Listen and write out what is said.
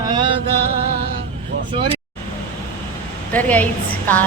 तर गाईज.